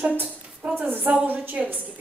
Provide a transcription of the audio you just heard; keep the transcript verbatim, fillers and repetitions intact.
Proces założycielski.